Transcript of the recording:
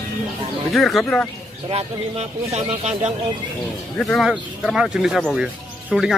Iki rego piro? 150 sama kandang, Om. Iki termasuk jenis apa iki? Sulingan.